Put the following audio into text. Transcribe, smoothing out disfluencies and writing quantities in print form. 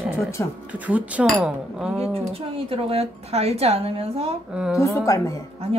조청. 또 조청. 이게 조청이 들어가야 달지 않으면서. 두 숟갈만 해. 아니.